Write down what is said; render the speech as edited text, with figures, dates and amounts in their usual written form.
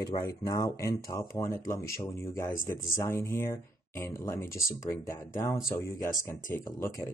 Right now and tap on it. Let me show you guys the design here, and let me just bring that down so you guys can take a look at it.